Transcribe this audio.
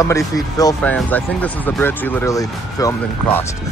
Somebody feed Phil fans. I think this is the bridge he literally filmed and crossed.